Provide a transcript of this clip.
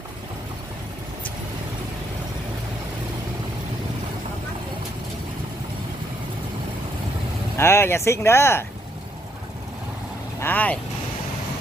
เอออย่าซิ่งเด้อ ไป